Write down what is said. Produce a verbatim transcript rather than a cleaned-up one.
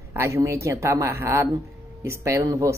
A jumentinha tá amarrada, esperando você.